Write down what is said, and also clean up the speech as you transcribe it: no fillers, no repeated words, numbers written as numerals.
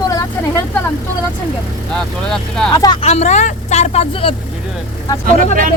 চলে যাচ্ছেন, হেল্প পেলাম, চলে যাচ্ছেন কেন? না, চলে যাচ্ছি না। আচ্ছা, আমরা 4-5 জন কোনোভাবে।